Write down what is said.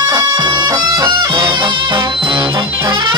(no speech)